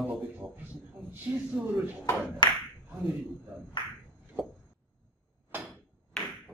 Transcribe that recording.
방법이 더 훨씬 실수를 적게 한다. 확률이 높다는 거예요.